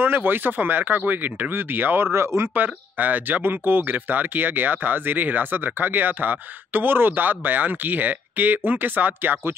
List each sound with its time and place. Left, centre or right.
0.0 s speech: right
2.1 s speech: right
2.5 s speech: right